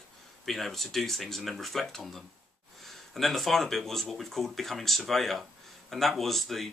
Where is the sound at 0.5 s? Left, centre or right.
Centre.